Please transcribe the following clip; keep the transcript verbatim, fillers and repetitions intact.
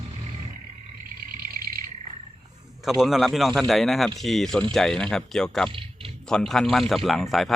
ครับผมสำหรับพี่น้องท่านใดนะครับที่สนใจนะครับเกี่ยวกับ ท่อนพันธุ์มันสำปะหลังสายพันธุ์